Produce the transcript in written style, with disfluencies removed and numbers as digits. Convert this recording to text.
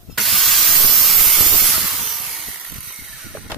(no speech)